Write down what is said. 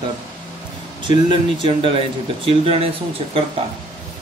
Children નીચે underline છે, તો ચિલ્ડ્રન એ શું છે? કર્તા.